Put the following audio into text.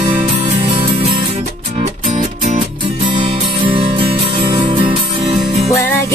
When I